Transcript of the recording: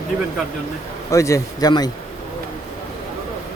দিবেন কার জন্য? ওই যে জামাই।